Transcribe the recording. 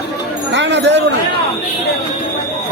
না না, দেবো না।